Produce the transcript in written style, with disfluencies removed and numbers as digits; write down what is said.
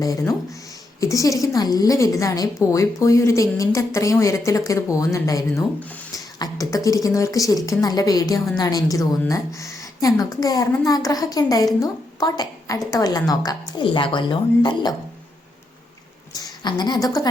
ഉണ്ടായിരുന്നു. ഇത് ശരിക്കും നല്ല വലുതാണ്. പോയി പോയി ഒരു തെങ്ങിന്റെ അത്രയും ഉയരത്തിലൊക്കെ ഇത് പോകുന്നുണ്ടായിരുന്നു. അറ്റത്തൊക്കെ ഇരിക്കുന്നവർക്ക് ശരിക്കും നല്ല പേടിയാവുമെന്നാണ് എനിക്ക് തോന്നുന്നത്. ഞങ്ങൾക്കും കയറണമെന്ന് ആഗ്രഹമൊക്കെ ഉണ്ടായിരുന്നു. പോട്ടെ, അടുത്ത കൊല്ലം നോക്കാം, എല്ലാ കൊല്ലവും ഉണ്ടല്ലോ. അങ്ങനെ അതൊക്കെ.